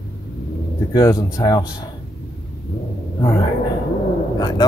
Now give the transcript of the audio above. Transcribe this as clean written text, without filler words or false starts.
To Curzon's house. All right. Right, now.